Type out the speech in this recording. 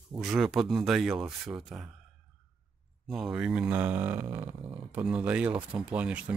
Уже поднадоело все это. Ну, именно поднадоело в том плане, что